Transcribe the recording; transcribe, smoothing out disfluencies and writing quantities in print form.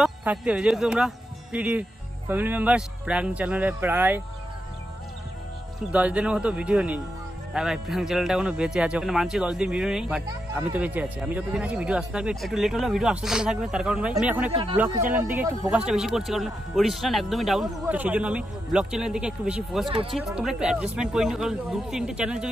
থাকতে হবে, যেহেতু তোমরা পিডির family members. Prank চ্যানেলে প্রায় 10 দিনের মতো ভিডিও নেই। হ্যাঁ ভাই, প্র্যাঙ্ক চ্যানেলটা এখনো বেঁচে আছে, ওখানে মানছি 10 দিন ভিডিও নেই, বাট আমি তো বেঁচে আছি। আমি যতদিন আছি ভিডিও আসতে থাকবে, একটু লেট হলেও ভিডিও আসতে তাহলে থাকবে। তার কারণ ভাই আমি এখন একটু ব্লগ চ্যানেলের দিকে একটু ফোকাসটা বেশি করছি, কারণ অডিশন একদমই ডাউন, তো সেই জন্য আমি ব্লগ চ্যানেলের দিকে একটু বেশি ফোকাস করছি। তোমরা একটু অ্যাডজাস্টমেন্ট করে নিও, কারণ দু তিনটে চ্যানেল যদি